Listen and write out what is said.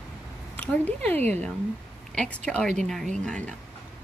Ordinaryo lang. Extraordinary nga lang.